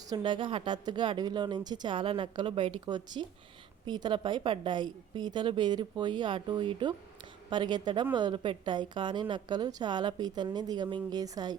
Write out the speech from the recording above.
చూస్తుండగా హఠాత్తుగా అడవిలో నుంచి చాలా నక్కలు బయటికి వచ్చి పీతలపై పడ్డాయి. పీతలు బెదిరిపోయి అటూ ఇటూ పరిగెత్తడం మొదలుపెట్టాయి. కానీ నక్కలు చాలా పీతల్ని దిగమింగేశాయి.